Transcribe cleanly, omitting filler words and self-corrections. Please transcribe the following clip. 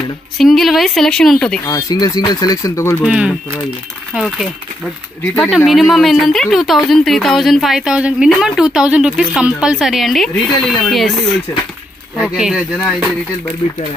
Single wise selection ఉంటుంది. Single single selection ತಗೊಳ್ಬೋದು madam, ಪರವಾಗಿಲ್ಲ. Okay. But but minimum ఏంటంటే 2000, 3000, 5000, minimum ₹2000 compulsory అండి. Retail ಇಲ್ಲ madam, wholesale. ಯಾಕೆಂದ್ರೆ ಜನ ಇಲ್ಲಿ ರಿಟೇಲ್ ಬರ್ಬಿಡ್ತಾರೆ.